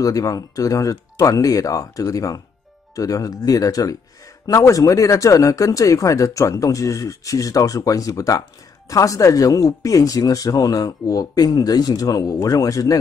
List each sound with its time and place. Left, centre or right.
0.0 s speech: left